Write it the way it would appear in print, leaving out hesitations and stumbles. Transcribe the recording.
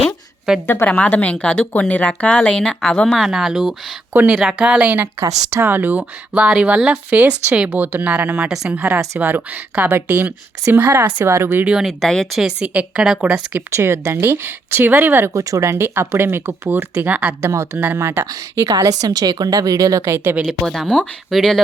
పెద్ద ప్రమాదం ఏం కాదు. కొన్ని రకాలైన అవమానాలు, కొన్ని రకాలైన కష్టాలు వారి వల్ల ఫేస్ చేయబోతున్నారనమాట సింహరాశి వారు. కాబట్టి సింహరాశి వారు వీడియోని దయచేసి ఎక్కడా కూడా స్కిప్ చేయొద్దండి, చివరి వరకు చూడండి, అప్పుడే మీకు పూర్తిగా అర్థమవుతుందనమాట. ఇక ఆలస్యం చేయకుండా వీడియోలోకి అయితే వెళ్ళిపోదాము. వీడియోలో.